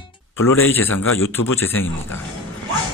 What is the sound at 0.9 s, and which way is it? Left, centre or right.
Speech, left.